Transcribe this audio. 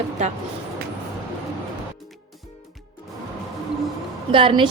शकता.